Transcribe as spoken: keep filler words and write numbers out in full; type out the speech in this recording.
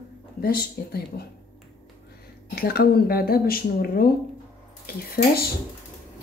باش يطيبوا. نتلاقاو من بعد باش نورو كيفاش.